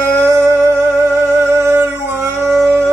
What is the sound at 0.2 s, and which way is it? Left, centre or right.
Music, right.